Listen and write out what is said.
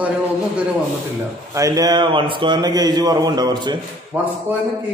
കാര്യങ്ങളൊന്നും ഇതുവരെ വന്നിട്ടില്ല. അതിന്റെ വൺ സ്ക്വയറിന് ഗേജ് കുറവുണ്ടോ കുറച്ച്? വൺ സ്ക്വയറിന്.